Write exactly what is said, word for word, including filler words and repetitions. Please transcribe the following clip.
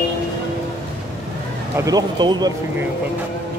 ادي لوحة الطاووس ب ألف جنيه. طيب.